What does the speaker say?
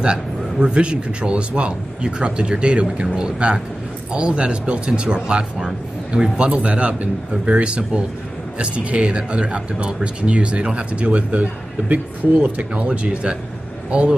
That revision control as well. You corrupted your data, we can roll it back. All of that is built into our platform, and we've bundled that up in a very simple SDK that other app developers can use, and they don't have to deal with the big pool of technologies that all